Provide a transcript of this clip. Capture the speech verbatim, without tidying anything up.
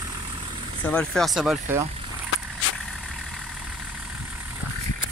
Ça va le faire, ça va le faire.